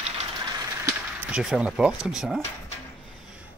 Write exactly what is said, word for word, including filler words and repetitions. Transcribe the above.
Je ferme la porte comme ça.